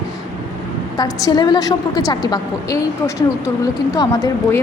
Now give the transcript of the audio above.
তার ছেলেবেলা সম্পর্কে চারটি বাক্য। এই প্রশ্নের উত্তরগুলো কিন্তু আমাদের বইয়ে।